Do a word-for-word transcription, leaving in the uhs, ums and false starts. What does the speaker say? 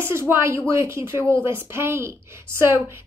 This is why you're working through all this pain. So